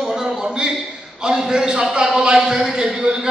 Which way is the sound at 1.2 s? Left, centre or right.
Centre.